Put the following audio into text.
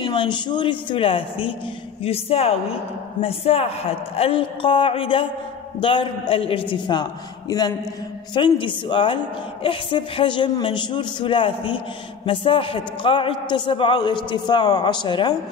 المنشور الثلاثي يساوي مساحة القاعدة ضرب الارتفاع. إذا عندي سؤال: احسب حجم منشور ثلاثي مساحة قاعدته 7 وارتفاعه 10.